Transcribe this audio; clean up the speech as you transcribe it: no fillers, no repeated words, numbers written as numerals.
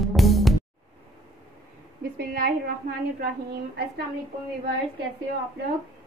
बिस्मिल्लाहिर्रहमानिर्रहीम। अस्सलाम वालेकुम व्यूअर्स, कैसे हो आप लोग?